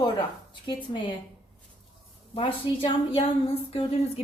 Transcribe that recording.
Sonra tüketmeye başlayacağım. Yalnız gördüğünüz gibi.